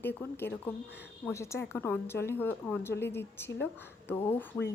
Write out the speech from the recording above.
দেখুন কীরকম বসেছে, এখন অঞ্জলি দিচ্ছিল, তো ও ফুল।